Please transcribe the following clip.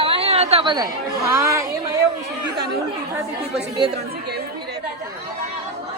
હતા બધા. હા, એમાં એવું છે, ગીતાની ઉલટી થતી હતી, પછી બે ત્રણ જગ્યાએ ઊભી રહેતી.